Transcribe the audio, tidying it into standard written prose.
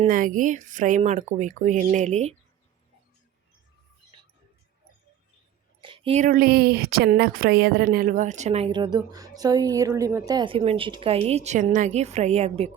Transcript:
ಚೆನ್ನಾಗಿ ಫ್ರೈ ಮಾಡ್ಕೋಬೇಕು ಎಣ್ಣೆಯಲ್ಲಿ. ಈರುಳ್ಳಿ ಚೆನ್ನಾಗಿ ಫ್ರೈ ಆದ್ರೇ ಅಲ್ವಾ ಚೆನ್ನಾಗಿರೋದು. ಸೊ ಈರುಳ್ಳಿ ಮತ್ತು ಹಸಿಮೆಣ್ಸಿನ್ಕಾಯಿ ಚೆನ್ನಾಗಿ ಫ್ರೈ ಆಗಬೇಕು.